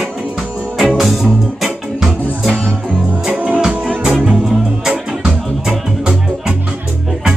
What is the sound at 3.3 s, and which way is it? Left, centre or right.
Music, right.